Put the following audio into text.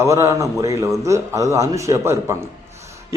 தவறான முறையில் வந்து அதாவது அன்ஷேப்பாக இருப்பாங்க.